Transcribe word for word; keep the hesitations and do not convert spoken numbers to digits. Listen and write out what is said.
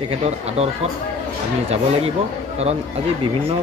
তেখেতৰ আদৰ্শত আমি যাব লাগিব, কাৰণ আজি বিভিন্ন।